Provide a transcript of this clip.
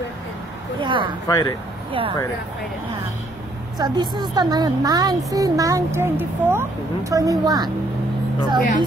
Yeah. Friday. Yeah. Friday. Yeah, Friday. Yeah. So this is the 9, see, 9/24, 21. So this